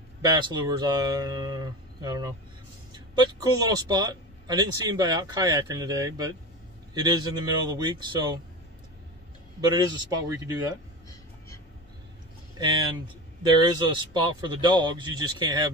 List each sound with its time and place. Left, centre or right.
0.2 s a man's voice: centre
9.7 s a man's voice: centre
11.1 s a sound: centre
12.5 s speech: centre